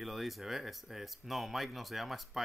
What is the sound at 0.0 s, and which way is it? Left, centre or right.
Speech, centre.